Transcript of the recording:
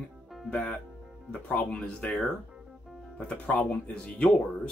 That the problem is there, that the problem is yours.